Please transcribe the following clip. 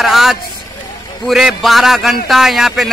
आज पूरे 12 घंटा यहाँ पे।